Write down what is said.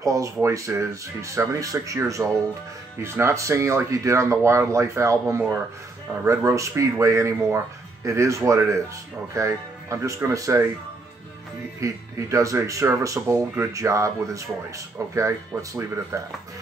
Paul's voice is. He's 76 years old. He's not singing like he did on the Wildlife album or Red Rose Speedway anymore. It is what it is, okay? I'm just going to say he does a serviceable, good job with his voice, okay? Let's leave it at that.